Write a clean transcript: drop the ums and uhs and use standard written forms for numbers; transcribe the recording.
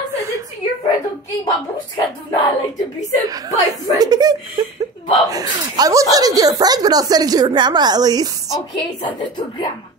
Send it to your friends, okay? Babushka do not like to be sent by friends. Babushka. I won't send it to your friends, but I'll send it to your grandma at least. Okay, send it to grandma.